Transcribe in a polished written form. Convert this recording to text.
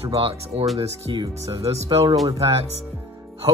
Box or this cube. So those Spell Ruler packs,